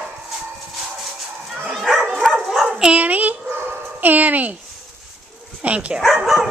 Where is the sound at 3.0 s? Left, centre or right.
Right.